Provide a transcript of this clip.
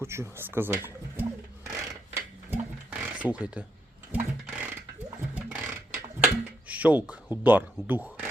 Хочу сказати. Слухайте. Щёлк, удар, дух.